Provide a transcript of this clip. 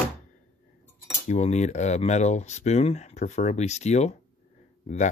You will need a metal spoon, preferably steel. That